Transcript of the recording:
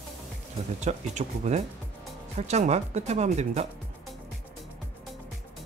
자, 됐죠? 이쪽 부분에 살짝만 끝에만 하면 됩니다.